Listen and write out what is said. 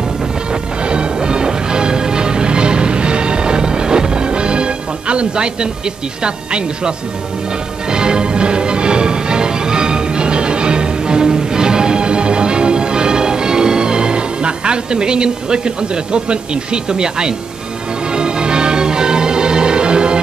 Von allen Seiten ist die Stadt eingeschlossen. Nach hartem Ringen rücken unsere Truppen in Schitomir ein.